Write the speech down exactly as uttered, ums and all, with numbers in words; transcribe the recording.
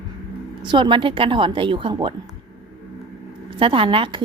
ส่วนบันทึกการถอนจะอยู่ข้างบน สถานะคือ